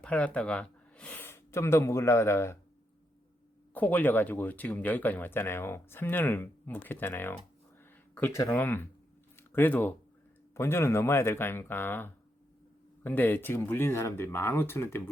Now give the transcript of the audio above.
팔았다가 좀 더 먹으려고 하다가 코 걸려가지고 지금 여기까지 왔잖아요. 3년을 묵혔잖아요. 그것처럼 그래도 본전은 넘어야 될 거 아닙니까? 근데 지금 물린 사람들이 15,000원대.